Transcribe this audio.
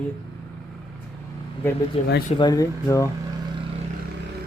અગરબત્તી વાંસી પાડવી જો.